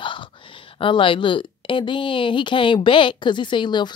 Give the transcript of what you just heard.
I'm like, look. And then he came back because he said he left.